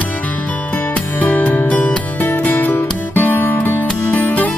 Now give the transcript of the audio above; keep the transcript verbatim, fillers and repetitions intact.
(no speech)